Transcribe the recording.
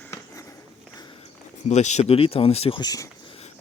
Ближче до літа вони всі хочуть.